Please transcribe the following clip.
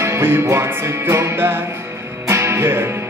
We want to go back, yeah.